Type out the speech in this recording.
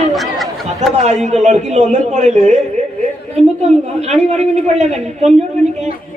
पता बा इनका लड़की लंदन पढ़े ले। हम कम आड़ी वाड़ी में नहीं पढ़ले बानी, कमजोर बनी के।